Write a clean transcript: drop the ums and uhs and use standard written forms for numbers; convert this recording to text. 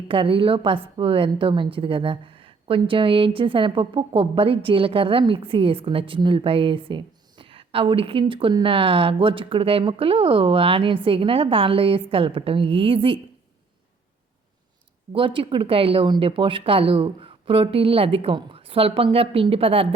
కర్రీలో పసుపు ఎంతో మంచిది కదా. కొంచెం వేయించిన శనగపప్పు, కొబ్బరి, జీలకర్ర మిక్సీ వేసుకున్న చిన్నులపాయ వేసి ఆ ఉడికించుకున్న గోరుచిక్కుడుకాయ ముక్కలు ఆనియన్స్ వేగినాక దానిలో వేసి కలపటం ఈజీ. గోరుచిక్కుడుకాయలో ఉండే పోషకాలు, ప్రోటీన్లు అధికం, స్వల్పంగా పిండి పదార్థాలు.